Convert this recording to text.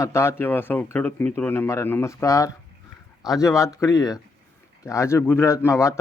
તાત એવા સૌ ખેડૂત મિત્રોને મારા નમસ્કાર. આજે વાત કરીએ કે આજે ગુજરાતમાં.